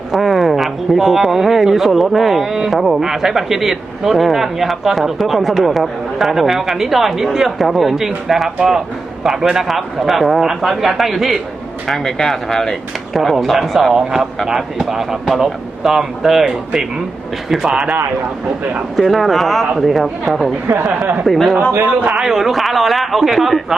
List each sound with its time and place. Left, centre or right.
0.1 s speech: centre
11.9 s speech: centre
13.4 s speech: centre
18.9 s speech: centre
20.7 s speech: right
21.2 s speech: centre
21.8 s a man's voice: right
22.3 s speech: centre